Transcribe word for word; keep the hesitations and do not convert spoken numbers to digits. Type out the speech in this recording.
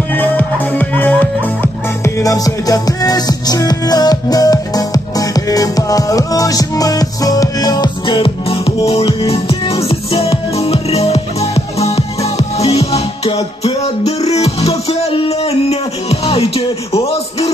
И нам светят тысячи огней, и получим мы свой Оскар, улетим за семь морей. Я как Федерико Феллини, дайте Оскар.